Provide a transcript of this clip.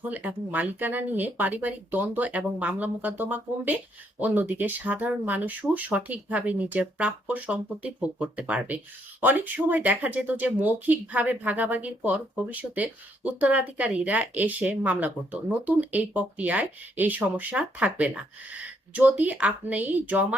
এবং মালিকানা নিয়ে পারিবারিক দ্বন্দ্ব এবং মামলা মোকদ্দমা কমবে। অন্যদিকে সাধারণ মানুষও সঠিকভাবে নিজের প্রাপ্য সম্পত্তি ভোগ করতে পারবে। অনেক সময় দেখা যেত যে মৌখিকভাবে ভাগাভাগির পর ভবিষ্যতে উত্তরাধিকারীরা এসে মামলা করত। নতুন এই প্রক্রিয়ায় এই সমস্যা থাকবে না। যদি আপনি জমা